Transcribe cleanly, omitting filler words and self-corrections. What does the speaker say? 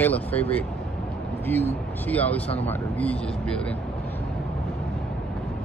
Kayla's favorite view. She always talking about the Regus building.